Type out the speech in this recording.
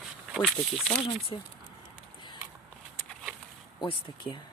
Ось такі саджанці. Ось такі.